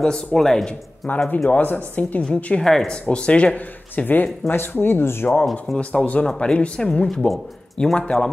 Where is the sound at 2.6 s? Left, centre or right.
Centre.